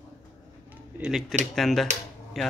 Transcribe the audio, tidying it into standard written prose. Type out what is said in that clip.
Elektrikten de.